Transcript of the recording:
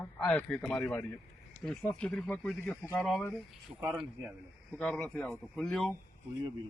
આવ્યા છીએ તમારી વાડીએ, તો વિશ્વાસ ખેતીમાં કોઈ જગ્યાએ ફુકારો આવે છે? સુકારો નથી આવેલો. ફુકારો નથી આવતો. ફૂલ્યો? ફૂલિયો બિલકુલ.